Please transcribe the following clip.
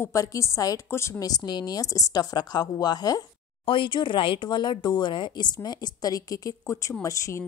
ऊपर की साइड कुछ मिसलेनियस स्टफ रखा हुआ है। और ये जो राइट वाला डोर है इसमें इस तरीके के कुछ मशीन।